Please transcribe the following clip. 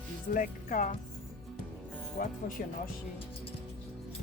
Jest lekka, łatwo się nosi.